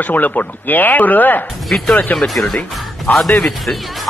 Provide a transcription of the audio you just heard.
வருஷம் உள்ள போடணும். ஏன் குரு? பித்தளை செம்பை திருடி அதை வித்து.